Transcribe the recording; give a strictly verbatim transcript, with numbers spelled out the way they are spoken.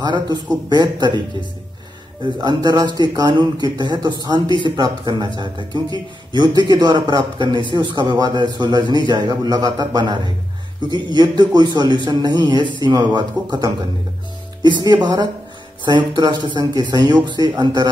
भारत उसको वैध तरीके से अंतर्राष्ट्रीय कानून के तहत और शांति से प्राप्त करना चाहता है, क्योंकि युद्ध के द्वारा प्राप्त करने से उसका विवाद सुलझ नहीं जाएगा, वो लगातार बना रहेगा, क्योंकि युद्ध कोई सॉल्यूशन नहीं है सीमा विवाद को खत्म करने का। इसलिए भारत संयुक्त राष्ट्र संघ के सहयोग से अंतर्राष्ट्रीय।